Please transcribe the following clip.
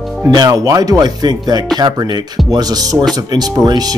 Now, why do I think that Kaepernick was a source of inspiration?